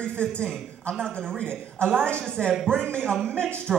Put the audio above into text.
3:15. I'm not going to read it. Elisha said, bring me a minstrel.